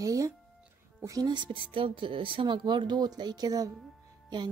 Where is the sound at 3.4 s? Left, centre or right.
Right.